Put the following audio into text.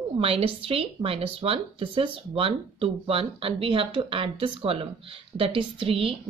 Minus 3 minus 1, this is 1 2 1, and we have to add this column, that is 3.